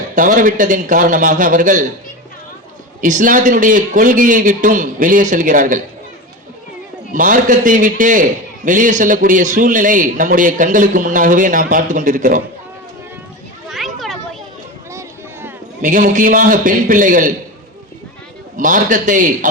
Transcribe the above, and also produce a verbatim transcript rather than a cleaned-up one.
தவறவிட்டதின் காரணமாக அவர்கள் இஸ்லாத்தினுடைய கொள்கையை விட்டும் வெளியே செல்கிறார்கள். மார்க்கத்தை விட்டே வெளியே செல்லக்கூடிய சூழ்நிலை நம்முடைய கண்களுக்கு முன்னாகவே நாம் பார்த்து கொண்டிருக்கிறோம். மிக முக்கியமாக பெண் பிள்ளைகள் மார்க்கத்தை.